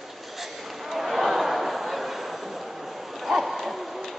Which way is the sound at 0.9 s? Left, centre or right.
Centre.